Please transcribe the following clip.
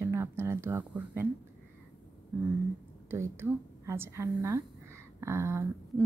জন্য আপনারা দোয়া করবেন। তো এই তো আজ আর না।